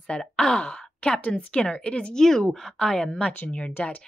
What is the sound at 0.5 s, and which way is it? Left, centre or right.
Speech, left.